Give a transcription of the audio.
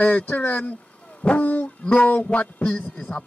Children who know what peace is about.